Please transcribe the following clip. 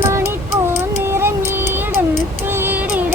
മണിപ്പൂ നിറഞ്ഞിടും. തേടിട.